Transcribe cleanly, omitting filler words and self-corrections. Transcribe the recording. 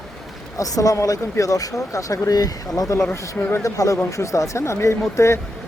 আসসালামু আলাইকুম প্রিয় দর্শক, আশা করি আল্লাহ তাআলার অশেষ মেহরবানিতে ভালো এবং সুস্থ আছেন। আমি এই মুহূর্তে